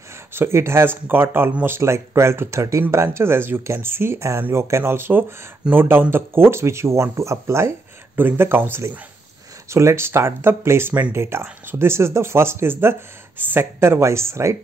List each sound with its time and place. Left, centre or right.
0.3 s speech: right
1.8 s speech: right